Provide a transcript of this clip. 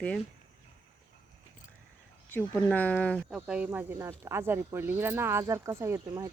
ते चिव पण काही माझी नात आजारी पडली. हिला ना आजार कसा येतो माहिती?